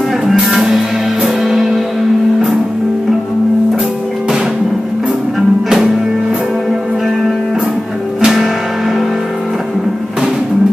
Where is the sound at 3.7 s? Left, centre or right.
Right.